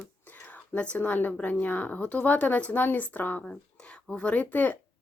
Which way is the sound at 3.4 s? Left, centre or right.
Centre.